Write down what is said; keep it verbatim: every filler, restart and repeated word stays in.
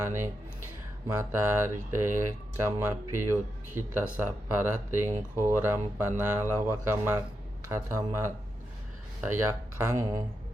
นิ มาตาริเตกัมมภิยุตขิตสัพพรติงโครัมปนาลวกมัคคธรรมตยักขัง